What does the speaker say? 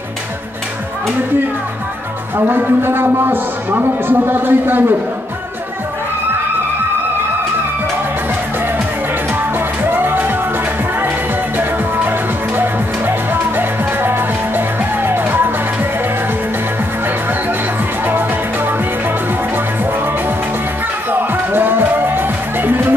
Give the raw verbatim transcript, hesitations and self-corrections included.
Amiti, awai tulana mas, mama kusuta tayo tayo.